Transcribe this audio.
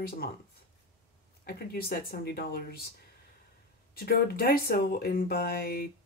a month. I could use that $70 to go to Daiso and buy